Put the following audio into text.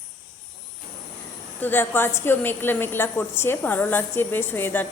তো দেখো আজকেও মেঘলা মেঘলা করছে, ভালো লাগছে বেশ ওয়েদার।